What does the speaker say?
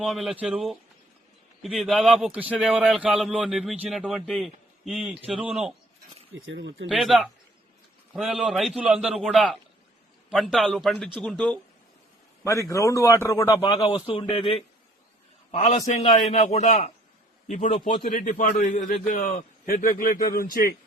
మామిళ్ళ చెరువు ఇది దాదాపు కృష్ణదేవరాయల కాలంలో నిర్మించినటువంటి ఈ చెరువును పేద ప్రజలు, రైతులు అందరూ కూడా పంటలు పండించుకుంటూ మరి గ్రౌండ్ వాటర్ కూడా బాగా వస్తూ ఉండేది. ఆలస్యంగా అయినా కూడా ఇప్పుడు పోతిరెడ్డిపాడు హెడ్ రెగ్యులేటర్ నుంచి.